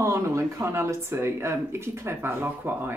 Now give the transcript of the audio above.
Carnal and carnality, if you're clever like what I